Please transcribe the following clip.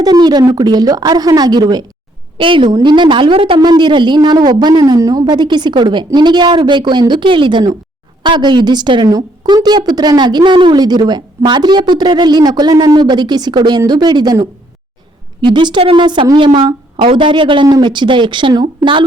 ನೀರನ್ನು ಕುಡಿಯಲು ಅರ್ಹನಾಗಿರುವೆ. ಏಳು, ನಿನ್ನ ನಾಲ್ವರು ತಮ್ಮಂದಿರಲ್ಲಿ ನಾನು ಒಬ್ಬನನ್ನು ಬದುಕಿಸಿಕೊಡುವೆ, ನಿನಗೆ ಯಾರು ಬೇಕು ಎಂದು ಕೇಳಿದನು. ಆಗ ಯುಧಿಷ್ಠಿರನು, ಕುಂತಿಯ ಪುತ್ರನಾಗಿ ನಾನು ಉಳಿದಿರುವೆ, ಮಾದ್ರಿಯ ಪುತ್ರರಲ್ಲಿ ನಕುಲನನ್ನು ಬದುಕಿಸಿಕೊಡು ಎಂದು ಬೇಡಿದನು. ಯುಧಿಷ್ಠಿರನ ಸಂಯಮ ಔದಾರ್ಯಗಳನ್ನು ಮೆಚ್ಚಿದ ಯಕ್ಷನು.